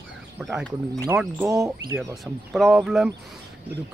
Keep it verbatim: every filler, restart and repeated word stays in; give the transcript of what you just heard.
but I could not go. There was some problem.